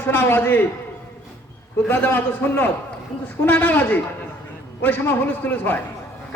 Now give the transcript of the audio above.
শোনা ওয়াজিব, খুতবা দেওয়া তো সুন্নত, কিন্তু শোনাটা ওয়াজিব। ওই সময় হুলুস তুলুস হয়।